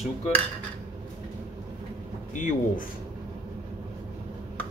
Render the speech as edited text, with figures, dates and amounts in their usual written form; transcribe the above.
Açúcar e o ovo.